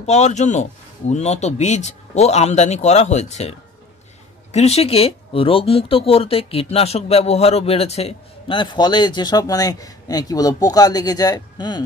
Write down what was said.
পাওয়ার জন্য উন্নত বীজ ও আমদানি করা হয়েছে। কৃষিকে রোগমুক্ত করতে কীটনাশক ব্যবহারও বেড়েছে। মানে ফলে যেসব মানে কি বলবো পোকা লেগে যায়,